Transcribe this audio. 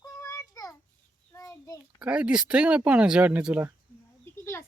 काय दिसतंय का नाही पाण्याच्या आडणी तुला? किती ग्लास.